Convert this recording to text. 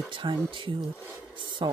Time to salt.